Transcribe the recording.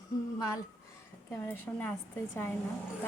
মাল ক্যামেরার সামনে আসতেই চায় না।